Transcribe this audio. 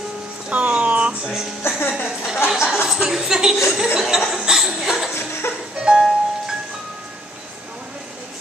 Aww.